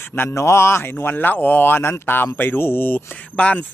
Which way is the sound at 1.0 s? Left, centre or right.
Left.